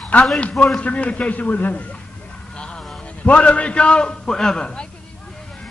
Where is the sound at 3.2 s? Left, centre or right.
Left.